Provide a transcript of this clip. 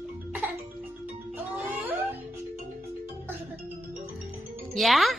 Yeah?